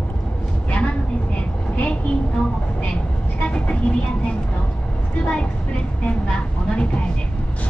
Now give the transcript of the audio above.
山手線、京浜東北線、地下鉄日比谷線とつくばエクスプレス線はお乗り換えです。